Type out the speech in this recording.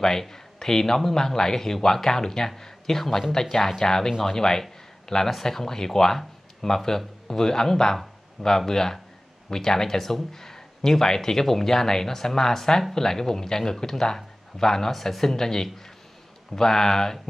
Vậy thì nó mới mang lại cái hiệu quả cao được nha, chứ không phải chúng ta chà chà bên ngoài như vậy là nó sẽ không có hiệu quả, mà vừa ấn vào và vừa chà lên chà xuống. Như vậy thì cái vùng da này nó sẽ ma sát với lại cái vùng da ngực của chúng ta và nó sẽ sinh ra nhiệt. Và.